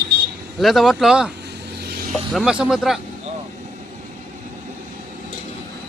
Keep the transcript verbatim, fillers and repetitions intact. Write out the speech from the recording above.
ಅಲ್ಲೇದ hotel ಬ್ರಹ್ಮಸಮುದ್ರ.